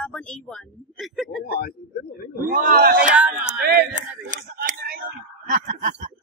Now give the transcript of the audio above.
Laban A1. Oo nga, ganun rin. Kaya nga.